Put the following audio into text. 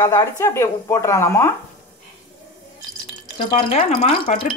அதை அடித்து அப்படியே போட்டுடலாம். நம்ம இப்போ பாருங்கள், நம்ம பட்டர்.